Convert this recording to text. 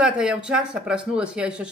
Я в час, а проснулась я еще.